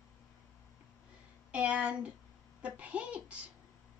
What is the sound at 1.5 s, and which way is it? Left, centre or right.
A woman's voice, centre.